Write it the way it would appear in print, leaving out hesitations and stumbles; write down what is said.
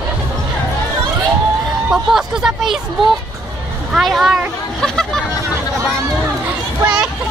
Popost ko sa Facebook. IR. Pwe.